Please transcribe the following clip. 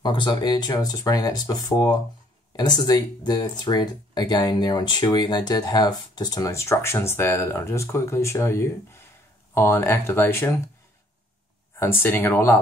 Microsoft Edge, I was just running that just before. And this is the thread again there on Chuwi, and they did have just some instructions there that I'll just quickly show you on activation and setting it all up.